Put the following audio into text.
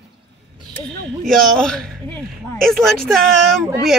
Y'all, it's lunchtime. We